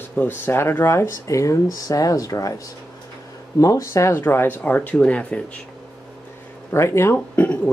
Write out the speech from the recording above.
Both SATA drives and SAS drives. Most SAS drives are 2.5 inch. Right now,